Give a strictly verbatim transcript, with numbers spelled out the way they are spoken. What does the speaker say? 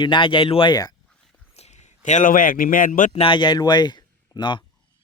อยู่นายายรวยอ่ะ แถวละแวกนี่แม่นเบิดนายายรวยเนาะ